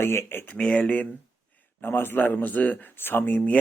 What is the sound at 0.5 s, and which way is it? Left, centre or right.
Speech, left.